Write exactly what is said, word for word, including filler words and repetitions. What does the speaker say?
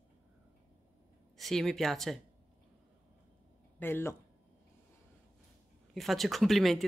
Sì, mi piace. Bello. Vi faccio i complimenti.